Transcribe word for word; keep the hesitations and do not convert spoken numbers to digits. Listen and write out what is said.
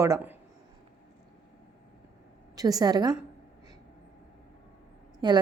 చూసారుగా ఎలా.